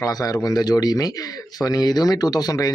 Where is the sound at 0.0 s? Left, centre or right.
Left.